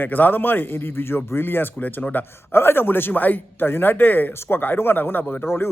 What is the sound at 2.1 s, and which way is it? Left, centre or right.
Speech, left.